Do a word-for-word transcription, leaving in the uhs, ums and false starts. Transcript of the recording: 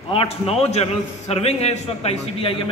आठ नौ general serving है इस वक्त आई C B I.